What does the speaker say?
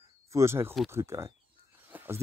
voor sy God gekry. As